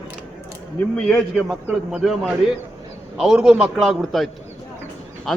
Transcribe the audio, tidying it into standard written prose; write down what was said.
ನಿಮ್ಮ ಏಜ್ಗೆ ಮಕ್ಕಳಿಗೆ ಮದುವೆ ಮಾಡಿ ಅವ್ರಿಗೂ ಮಕ್ಕಳಾಗ್ಬಿಡ್ತಾ ಇತ್ತು.